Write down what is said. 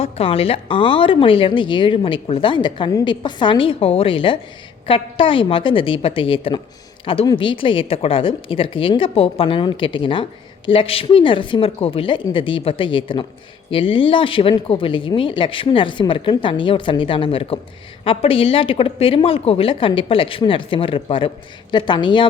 காலையில் 6 மணிலேருந்து 7 மணிக்குள்ளே தான் இந்த கண்டிப்பாக சனி ஹோரையில் கட்டாயமாக இந்த தீபத்தை ஏற்றணும். அதுவும் வீட்டில் ஏற்றக்கூடாது. இதற்கு எங்கே பண்ணணும்னு கேட்டிங்கன்னா, லக்ஷ்மி நரசிம்மர் கோவிலில் இந்த தீபத்தை ஏற்றணும். எல்லா சிவன் கோவிலையுமே லக்ஷ்மி நரசிம்மருக்குன்னு தனியாக ஒரு சன்னிதானம் இருக்கும். அப்படி இல்லாட்டி கூட பெருமாள் கோவிலில் கண்டிப்பாக லக்ஷ்மி நரசிம்மர் இருப்பார். இல்லை தனியாக.